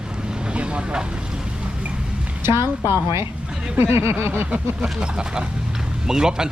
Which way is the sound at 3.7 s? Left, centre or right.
Right.